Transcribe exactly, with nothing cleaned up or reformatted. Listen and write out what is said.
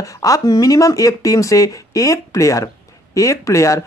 आप मिनिमम एक टीम से एक प्लेयर एक प्लेयर।